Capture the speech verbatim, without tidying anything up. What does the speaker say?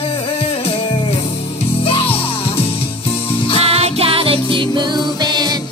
Yeah! I gotta keep moving.